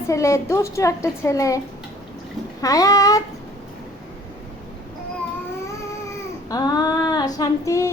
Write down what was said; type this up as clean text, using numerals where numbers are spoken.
ছেলে, দুষ্টু একটা ছেলে। হায়াত, শান্তি।